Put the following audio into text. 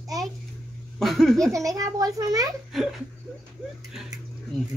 Egg. You have to make a bowl from it?